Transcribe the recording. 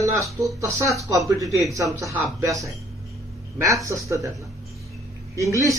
असतो तसाच कॉम्पिटेटिव्ह एक्झामचा हा अभ्यास आहे. मॅथ्स असतं त्यांना, इंग्लिश.